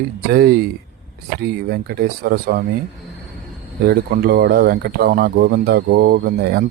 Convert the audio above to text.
Jai Shri Venkateswara Swamy, Edukondalavada Venkataramana Govinda Govinda.